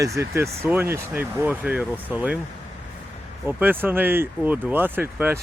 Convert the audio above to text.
Зійти сонячний Божий Єрусалим, описаний у 21